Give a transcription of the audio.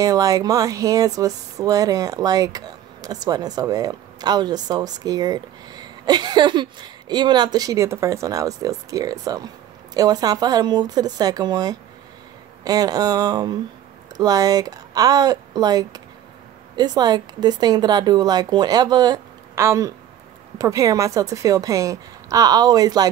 And like my hands was sweating, like sweating so bad. I was just so scared. Even after she did the first one, I was still scared. So it was time for her to move to the second one. And like it's like this thing that I do, like whenever I'm preparing myself to feel pain, I always like